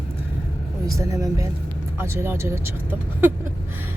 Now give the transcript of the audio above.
O yüzden hemen ben acele acele çıktım.